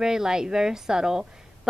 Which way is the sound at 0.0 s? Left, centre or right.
Centre.